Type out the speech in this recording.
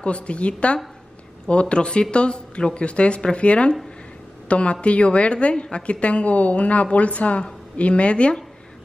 Costillita o trocitos, lo que ustedes prefieran. Tomatillo verde, aquí tengo una bolsa y media.